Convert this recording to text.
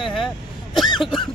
हैं।